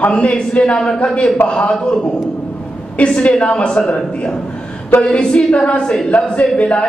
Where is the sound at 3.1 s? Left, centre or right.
Left.